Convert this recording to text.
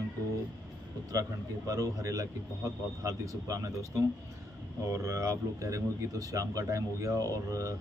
को उत्तराखंड के पर्व हरेला की बहुत बहुत हार्दिक शुभकामनाएं दोस्तों। और आप लोग कह रहे होंगे कि तो शाम का टाइम हो गया और।